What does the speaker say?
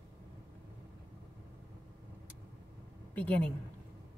Beginning.